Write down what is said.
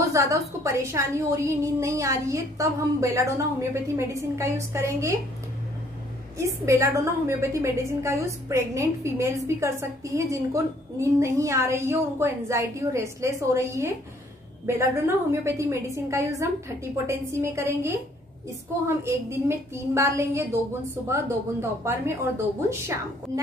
बहुत ज्यादा उसको परेशानी हो रही है, नींद नहीं आ रही है, तब हम belladonna homeopathy medicine का यूज करेंगे। इस belladonna homeopathy medicine का use pregnant females भी कर सकती है जिनको नींद नहीं आ रही है और उनको एंजाइटी और रेस्टलेस हो रही है। Belladonna homeopathy medicine का यूज हम 30 पोटेंसी में करेंगे। इसको हम एक दिन में 3 बार लेंगे, 2 बूंद सुबह, 2 बूंद दोपहर में और 2 बूंद शाम को।